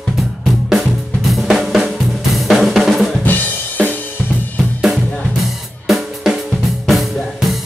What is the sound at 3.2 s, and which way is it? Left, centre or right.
Drum, left.